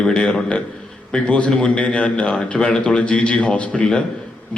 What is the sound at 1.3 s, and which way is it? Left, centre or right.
A man's voice, left.